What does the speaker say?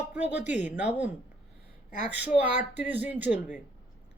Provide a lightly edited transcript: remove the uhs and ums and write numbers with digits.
বক্রগতি নবন 138 দিন চলবে।